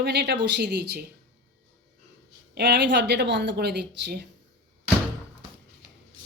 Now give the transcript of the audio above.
ওভেনে এটা বসিয়ে দিয়েছি। এবার আমি দরজাটা বন্ধ করে দিচ্ছি।